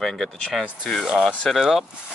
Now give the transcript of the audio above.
And get the chance to set it up.